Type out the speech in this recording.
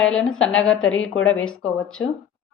సన్నగా తరిగి కూడా వేసుకోవచ్చు.